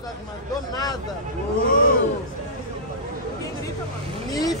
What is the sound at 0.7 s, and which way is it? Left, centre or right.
Speech, centre.